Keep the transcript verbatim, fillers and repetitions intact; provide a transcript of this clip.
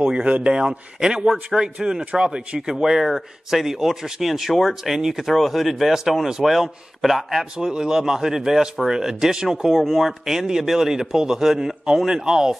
Pull your hood down. And it works great too in the tropics. You could wear, say, the Ultraskin shorts, and you could throw a hooded vest on as well. But I absolutely love my hooded vest for additional core warmth and the ability to pull the hood on and off.